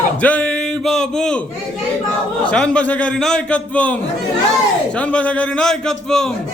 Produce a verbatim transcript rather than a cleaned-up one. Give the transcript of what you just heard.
జై బాబు. షాన్ బాషా గారి నాయకత్వం, షాన్ బాషా గారి నాయకత్వం.